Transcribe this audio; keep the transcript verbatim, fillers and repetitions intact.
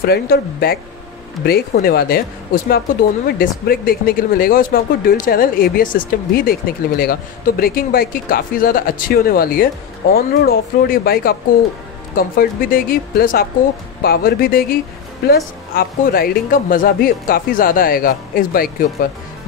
Front और back break होने वाले हैं उसमें आपको दोनों में डिस्क ब्रेक देखने के लिए मिलेगा और उसमें आपको dual channel A B S system भी देखने के लिए मिलेगा। तो ब्रेकिंग बाइक की काफ़ी ज़्यादा अच्छी होने वाली है। On road of road ये बाइक आपको कंफर्ट भी देगी, प्लस आपको पावर भी देगी, प्लस आपको राइडिंग का मज़ा भी काफ़ी ज़्यादा आएगा इस बाइक के ऊपर।